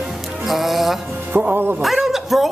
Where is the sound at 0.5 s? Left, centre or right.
Centre.